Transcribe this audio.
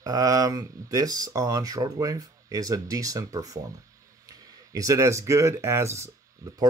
This on shortwave is a decent performer. Is it as good as the